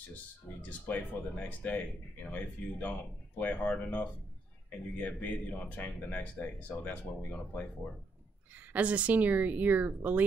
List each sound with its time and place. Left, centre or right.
0.1 s speech: left
8.7 s speech: centre